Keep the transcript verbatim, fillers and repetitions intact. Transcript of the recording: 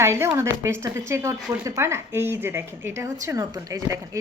চাইলে ওনাদের পেজটাতে check out করতে পারেন। এই যে দেখেন, এটা হচ্ছে নতুন, এই যে দেখেন।